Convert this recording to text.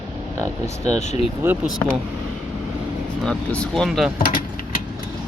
Так, ось теж рік випуску. Надпис Honda.